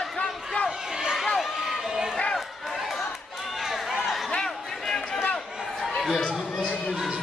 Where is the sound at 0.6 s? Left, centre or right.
Centre.